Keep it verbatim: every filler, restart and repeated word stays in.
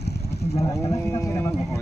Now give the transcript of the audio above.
Langsung jalan karena kita tidak pakai.